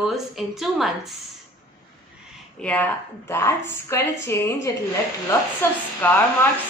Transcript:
In 2 months. Yeah, that's quite a change. It left lots of scar marks.